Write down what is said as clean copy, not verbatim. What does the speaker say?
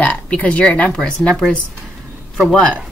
That because you're an empress. An empress for what?